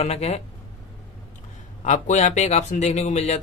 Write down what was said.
करना क्या है, आपको यहाँ पे एक ऑप्शन देखने को मिल जाता।